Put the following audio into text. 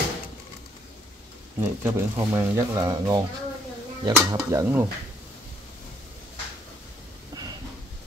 Cá biển kho măng rất là ngon, rất là hấp dẫn luôn.